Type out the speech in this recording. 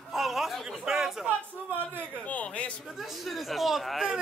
Harlem Hustle, give the fans up. Fucks with my nigga. Come on, handsome. This shit is authentic.